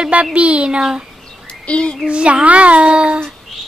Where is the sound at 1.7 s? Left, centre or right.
Left.